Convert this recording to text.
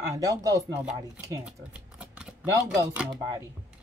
Don't ghost nobody, Cancer. Don't ghost nobody.